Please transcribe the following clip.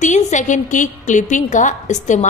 3 second की clipping का इस्तेमाल।